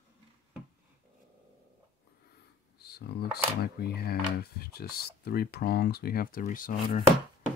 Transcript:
So it looks like we have just 3 prongs we have to resolder.